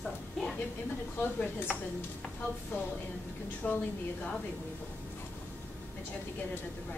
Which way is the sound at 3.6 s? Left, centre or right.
Left.